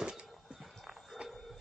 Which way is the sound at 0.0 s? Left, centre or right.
Right.